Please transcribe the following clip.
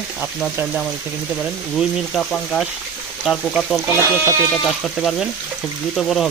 আপনারা চাইলে আমাদের থেকে নিতে পারেন। রুই, মিরকা, পাঙ্কাশ, কার্পো, কাতল, তেলাপিয়ার সাথে এটা চাষ করতে পারবেন, খুব দ্রুত বড় হবে।